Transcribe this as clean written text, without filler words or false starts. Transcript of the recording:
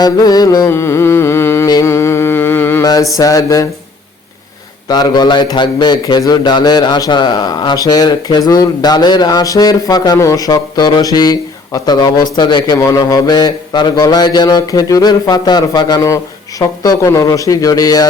হাবলুম মিন মাসাদ। তার গলায় থাকবে খেজুর ডালের আঁশের ফাঁকানো শক্ত রশি। অর্থাৎ অবস্থা দেখে মনে হবে তার গলায় যেন খেজুরের পাতার ফাঁকানো শক্ত কোনো রশি জড়িয়ে।